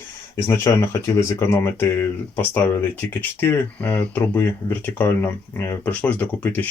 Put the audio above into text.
Изначально хотіли зекономити, поставили тільки 4 труби вертикально. Прийшлось докупити.